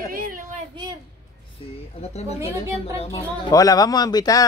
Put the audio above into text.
Le voy a decir. Sí, anda, tráeme el Conmigo es bien teléfono, le vamos a tranquilón. Hola, vamos a invitar.